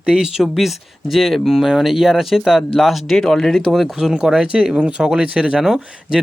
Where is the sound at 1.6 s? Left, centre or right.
Centre.